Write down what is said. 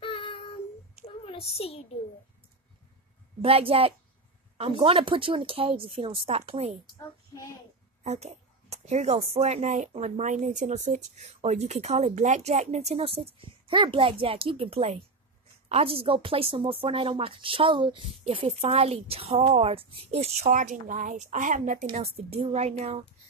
I want to see you do it. Blackjack, I'm going to put you in the cage if you don't stop playing. Okay. Okay. Here we go, Fortnite on my Nintendo Switch, or you can call it Blackjack Nintendo Switch. Here, Blackjack, you can play. I'll just go play some more Fortnite on my controller if it finally charged. It's charging, guys. I have nothing else to do right now.